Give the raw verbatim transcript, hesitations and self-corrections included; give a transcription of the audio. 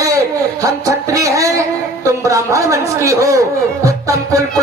हम क्षत्रिय हैं, तुम ब्राह्मण वंश की हो, उत्तम कुल।